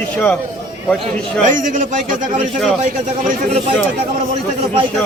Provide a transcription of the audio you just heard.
3500। এই যেগুলো পাইকার টাকা, পাইকার টাকা, পাইকার টাকা, পাইকার।